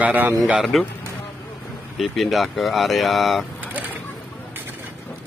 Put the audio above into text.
Pembongkaran gardu dipindah ke area.